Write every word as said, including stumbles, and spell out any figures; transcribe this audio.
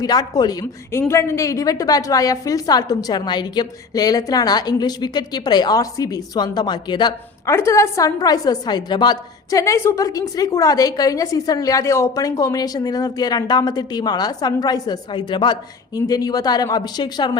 വിരാട് കോഹ്ലിയും ഇംഗ്ലണ്ടിന്റെ ഇടിവെട്ട് ബാറ്ററായ ഫിൽ സാൾട്ടും ചേർന്നായിരിക്കും. ലേലത്തിലാണ് English wicket കീപ്പറെ R C B സ്വന്തമാക്കിയത്. അടുത്തത് സൺറൈസേഴ്സ് ഹൈദരാബാദ്. ചെന്നൈ സൂപ്പർ കിങ്സിനെ കൂടാതെ കഴിഞ്ഞ സീസണിലെ അതേ ഓപ്പണിംഗ് കോമ്പിനേഷൻ നിലനിർത്തിയ രണ്ടാമത്തെ ടീമാണ് സൺറൈസേഴ്സ് ഹൈദരാബാദ്. ഇന്ത്യൻ യുവതാരം അഭിഷേക് ശർമ്മ.